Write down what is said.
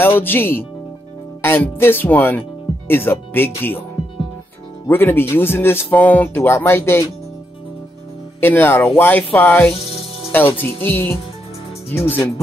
LG, and this one is a big deal. We're going to be using this phone throughout my day, in and out of Wi-Fi, LTE, using